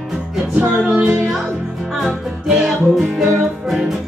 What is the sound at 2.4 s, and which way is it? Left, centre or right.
Music, centre.